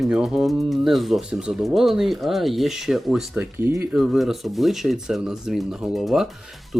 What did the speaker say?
У нього не зовсім задоволений, а є ще ось такий вираз обличчя, і це в нас змінна голова. Тут.